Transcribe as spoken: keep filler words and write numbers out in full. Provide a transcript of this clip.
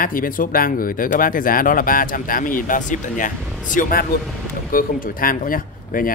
Thì bên shop đang gửi tới các bác cái giá đó là ba trăm tám mươi nghìn bao ship tận nhà, siêu mát luôn, động cơ không chổi than các bác nhá. Về nhà.